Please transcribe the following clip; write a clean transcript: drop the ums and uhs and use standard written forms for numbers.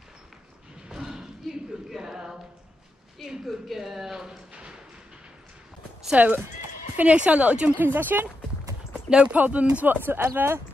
You good girl. You good girl. So, finished our little jumping session. No problems whatsoever.